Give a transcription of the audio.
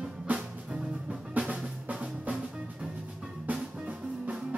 (no speech)